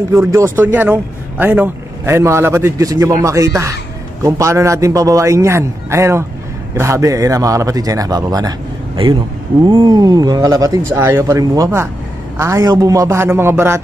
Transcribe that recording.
Pure Johnston yan, oh. Ayun, oh. Ayun mga kalapatids, gusto nyo bang makita kung paano natin pababain yan? Ayan, oh. Grabe, ayun na mga kalapatids, ayun na, bababa na. Ayun, oh. Ooh, mga kalapatids, ayaw pa rin bumaba. Ayaw bumaba ng mga barata.